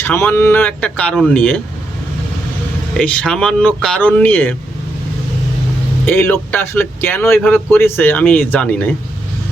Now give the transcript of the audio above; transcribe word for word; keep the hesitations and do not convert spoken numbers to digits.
সামান্য একটা কারণ নিয়ে, এই সামান্য কারণ নিয়ে এই লোকটা আসলে কেন এইভাবে করেছে আমি জানি না।